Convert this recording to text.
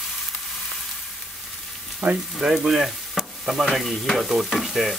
はい、だいぶね、玉ねぎに火が通ってきて。